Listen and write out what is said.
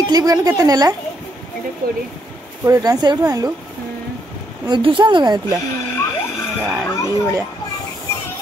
Clip କେତେ ନେଲା? ଏଇଟା 20। 20 ଟଙ୍କା। ସେଇଠୁ ଆଣିଲୁ? ଧୂଷଣ ଦୋକାନ ଥିଲା, ଆଣିବି ଏଇଭଳିଆ।